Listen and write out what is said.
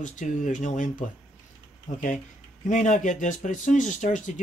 to there's no input. Okay, you may not get this, but as soon as it starts to do